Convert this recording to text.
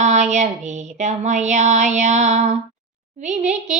వేదమయాయ. విధికి.